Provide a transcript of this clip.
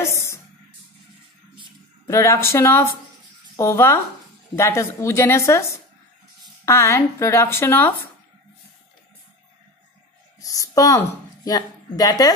Production of ova, that is oogenesis, and production of sperm, yeah, that